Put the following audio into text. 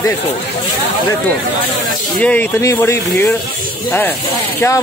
देखो देखो, ये इतनी बड़ी भीड़ है। क्या।